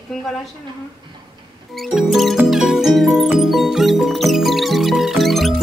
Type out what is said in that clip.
Tungalashe naha.